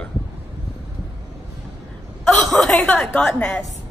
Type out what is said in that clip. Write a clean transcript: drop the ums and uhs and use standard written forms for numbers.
Oh my god, Godness.